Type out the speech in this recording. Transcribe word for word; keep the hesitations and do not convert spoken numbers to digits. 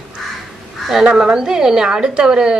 நம்ம வந்து அடுத்த ஒரு.